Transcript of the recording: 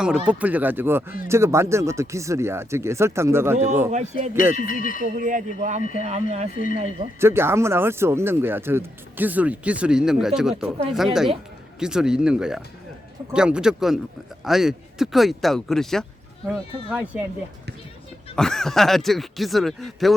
으로 부풀려 가지고 저거 만드는 것도 기술이야. 저게 설탕 넣어가지고 노하우가 있어야지, 기술 있고 그래야지. 뭐 아무렇게나 아무나 할 수 있나 이거? 저게 아무나 할 수 없는 거야. 저 기술이 있는 거야. 저것도 상당히 기술이 있는 거야. 특허? 그냥 무조건 아니 특허 있다고 그러셔? 어, 특허가 있어야 돼. 저 기술을 배우.